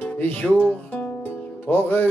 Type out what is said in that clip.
I kjor og.